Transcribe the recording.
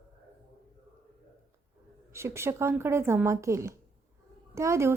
शिक्षकांकडे जमा केली. त्या.